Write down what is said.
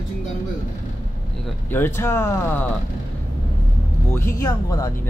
찍는다는 거예요, 그래? 그러니까 열차 뭐 희귀한 건 아니면.